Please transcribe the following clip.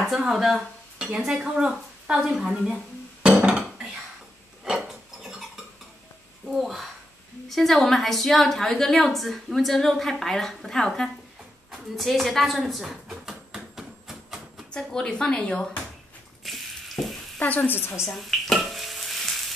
蒸好的盐菜扣肉倒进盘里面。哎呀，哇！现在我们还需要调一个料汁，因为这肉太白了，不太好看。我们切一些大蒜子，在锅里放点油，大蒜子炒香。